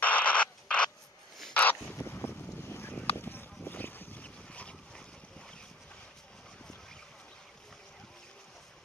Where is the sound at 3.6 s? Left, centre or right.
Left; by 7.0 s centre.